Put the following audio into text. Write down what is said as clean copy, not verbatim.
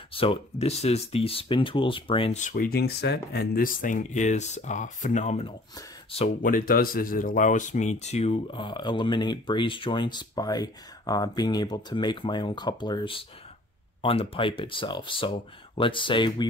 So this is the SpinTools brand swaging set, and this thing is phenomenal. So what it does is it allows me to eliminate braze joints by being able to make my own couplers on the pipe itself. So let's say we